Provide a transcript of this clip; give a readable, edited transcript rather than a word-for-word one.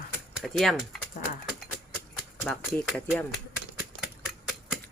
กระเทียม จ้า บักพริกกระเทียม